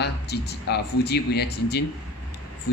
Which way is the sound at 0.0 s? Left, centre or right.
Left.